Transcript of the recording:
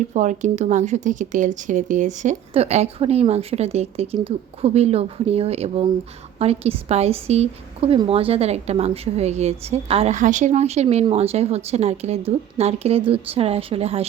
এরপর কিন্তু মাংস থেকে তেল ছেড়ে দিয়েছে। তো এখন এই মাংসটা দেখতে কিন্তু খুবই লোভনীয় এবং অনেক স্পাইসি, খুবই মজাদার একটা মাংস হয়ে গিয়েছে। আর হাঁসের মাংসের মেন মজাই হচ্ছে নারকেলের দুধ। নারকেলের দুধ ছাড়া আসলে হাঁস।